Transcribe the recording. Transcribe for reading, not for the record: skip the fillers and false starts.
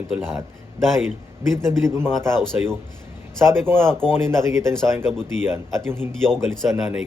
Lahat dahil bilib na bilib ang mga tao sa'yo. Sabi ko nga, kung ano yung nakikita niyo sa akin kabutihan at yung hindi ako galit sa nanay.